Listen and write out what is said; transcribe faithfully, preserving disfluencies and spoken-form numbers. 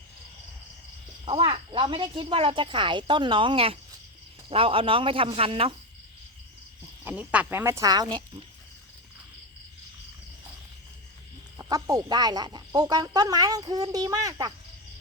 เพราะว่าเราไม่ได้คิดว่าเราจะขายต้นน้องไง เราเอาน้องไปทำพันธุ์เนาะ อันนี้ตัดไว้เมื่อเช้านี้ แล้วก็ปลูกได้แล้วนะปลูกกันต้นไม้กลางคืนดีมากจ้ะ